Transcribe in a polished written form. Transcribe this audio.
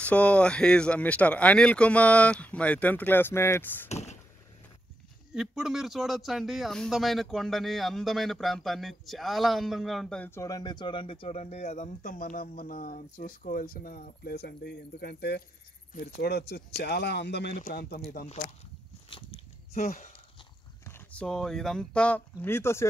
So he's Mister Anil Kumar, my 10th classmates. ఇప్పుడు మీరు చూడొచ్చండి అందమైన కొండని, అందమైన ప్రాంతాన్ని, చాలా అందంగా ఉంటుంది. చూడండి చూడండి చూడండి, అదంతా మనం చూసుకోవాల్సిన ప్లేస్ అండి. ఎందుకంటే మీరు చూడొచ్చు, చాలా అందమైన ప్రాంతం ఇదంతా. సో ఇదంతా మీతో షేర్.